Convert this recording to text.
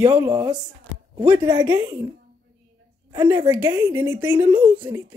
Your loss. What did I gain? I never gained anything to lose anything.